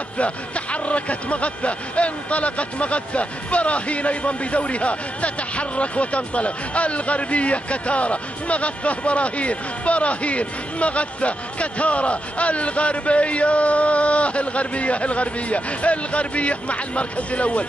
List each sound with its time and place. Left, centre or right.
0.2 s speech: left